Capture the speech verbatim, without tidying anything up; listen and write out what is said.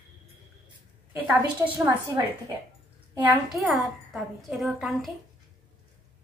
এই তাবিজটা ছিল মাসির বাড়ি থেকে, এই আংটি আর তাবিজ, এই দেখো একটা আংটি।